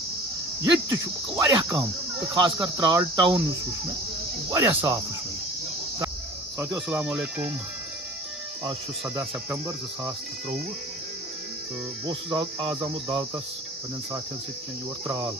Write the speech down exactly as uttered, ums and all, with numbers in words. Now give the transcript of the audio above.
ये वारियाह कम तो खासकर त्राल टाउन युस वुच मे वारियाह साफ वुच मे। साथियो अस्सलाम वालेकुम। आज सदाह सितंबर ज़ सास त्रोवुह तो बह ओसुस आज आमुत दावतस पन्नेन साथियन सत कह your Tral.